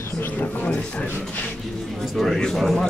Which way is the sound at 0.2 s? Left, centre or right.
Left.